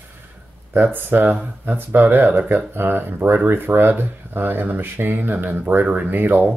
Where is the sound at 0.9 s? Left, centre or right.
Right.